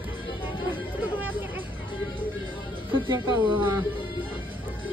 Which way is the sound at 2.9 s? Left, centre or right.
Centre.